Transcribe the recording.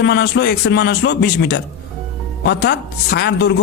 মান আসলো, এক্স এর মান আসলো 20 মিটার, অর্থাৎ ছায়ার দৈর্ঘ্য।